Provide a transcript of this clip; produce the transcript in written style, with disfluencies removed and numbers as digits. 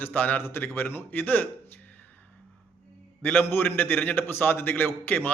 സ്ഥാനാർത്ഥിത്വത്തിലേക്ക് വരുന്നു. ഇത് നിലമ്പൂരിന്റെ തിരഞ്ഞെടുപ്പ് സാധ്യതകളെ ഒക്കെ.